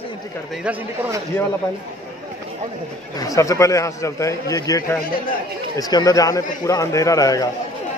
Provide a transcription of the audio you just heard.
Entry करते हैं, इधर से एंट्री करो ना, ये वाला पहले। सबसे पहले यहाँ से चलते हैं। ये गेट है अंदर, इसके अंदर जाने पर पूरा अंधेरा रहेगा।